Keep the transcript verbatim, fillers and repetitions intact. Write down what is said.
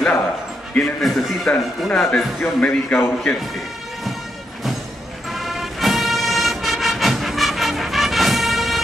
Quienes necesitan una atención médica urgente.